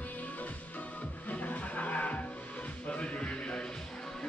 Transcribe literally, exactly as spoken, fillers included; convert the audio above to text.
That's what you would be like.